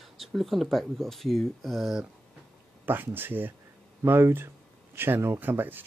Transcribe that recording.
So if we look on the back, we've got a few buttons here. Mode, channel, come back to